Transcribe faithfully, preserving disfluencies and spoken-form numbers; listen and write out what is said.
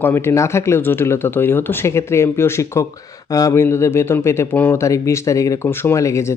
Committee না থাকলেও জটিলতা তৈরি হতো। সেক্ষেত্রে এমপিও শিক্ষক বৃন্দদের বেতন পেতে পনেরো তারিখ, বিশ তারিখ এরকম সময় লেগে যেত।